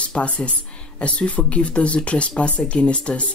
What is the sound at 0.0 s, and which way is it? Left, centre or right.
Speech, left.